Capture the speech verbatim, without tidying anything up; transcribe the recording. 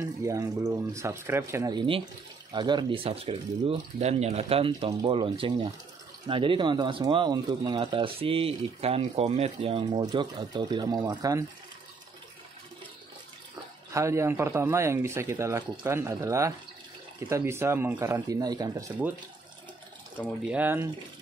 Yang belum subscribe channel ini agar di subscribe dulu dan nyalakan tombol loncengnya. Nah, jadi teman-teman semua, untuk mengatasi ikan komet yang mojok atau tidak mau makan, hal yang pertama yang bisa kita lakukan adalah kita bisa mengkarantina ikan tersebut. Kemudian